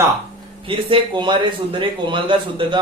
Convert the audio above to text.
फिर से कोमल रे शुद्ध रे कोमल गा शुद्ध गा।